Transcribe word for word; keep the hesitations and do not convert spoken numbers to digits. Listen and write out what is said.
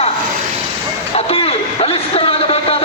ಅತಿ ಬಲಿಷ್ಠವಾಗಬೇಕಾದ.